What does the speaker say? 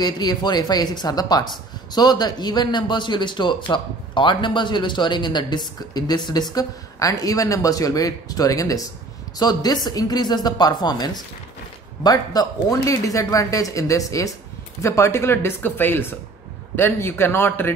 A3, A4, A5, A6 are the parts. So the even numbers you will be odd numbers you will be storing in the disk, in this disk, and even numbers you will be storing in this. So this increases the performance, but the only disadvantage in this is if a particular disk fails, then you cannot